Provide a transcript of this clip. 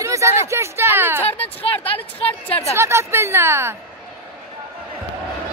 Sən də keçdi. Əli içərdən çıxart, əli çıxart içərdən. Çıxart at belinə.